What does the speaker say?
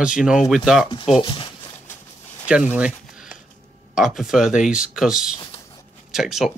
As you know, with that, but generally I prefer these because it takes up